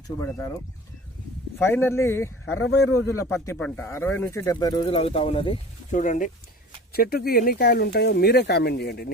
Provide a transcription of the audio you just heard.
చూపెడతాను. ఫైనల్లీ 60 రోజుల పత్తి పంట, 60 నుంచి 70 రోజులు అవుతా ఉన్నది. చూడండి, చెట్టుకి ఎన్ని కాయలు ఉంటాయో మీరే కామెంట్ చేయండి.